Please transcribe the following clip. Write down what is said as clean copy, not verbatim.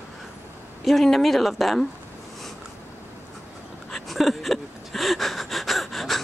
You're in the middle of them.